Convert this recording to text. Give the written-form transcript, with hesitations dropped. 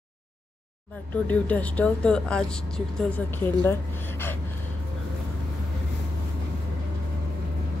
Back to duty hostel. तो आज थोड़ा सा खेल रहा है।